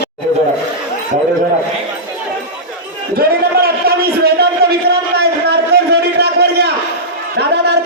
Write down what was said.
जोरात, जाऊ दे जोरात. जोडी नंबर 28 वेदांत विक्रांत नाईक नारकर, जोडी ट्रॅकवर घ्या दादा.